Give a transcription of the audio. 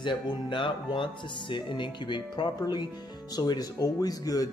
That will not want to sit and incubate properly, so it is always good.